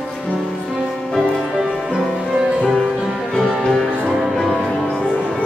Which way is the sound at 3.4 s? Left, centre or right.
Centre.